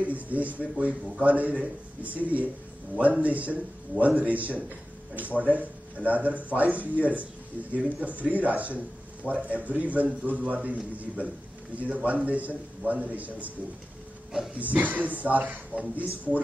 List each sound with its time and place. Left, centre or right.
0.0 s a man's voice: right
14.5 s speech: right